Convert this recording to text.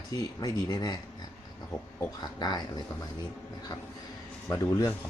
ที่ไม่ดีแน่ๆนะอกหักได้อะไรประมาณนี้นะครับ มาดูเรื่องของ